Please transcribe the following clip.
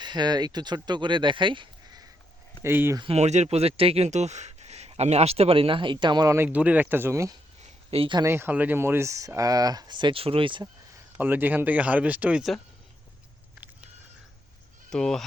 একটু ছোট্ট করে দেখাই। এই মরিচের প্রজেক্টে কিন্তু আমি আসতে পারি না, এটা আমার অনেক দূরের একটা জমি। এইখানে অলরেডি মরিচ সেট শুরু হয়েছে, অলরেডি এখান থেকে হারভেস্ট হয়েছে। তো।